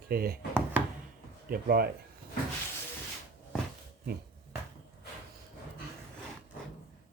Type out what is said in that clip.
เค เรียบร้อย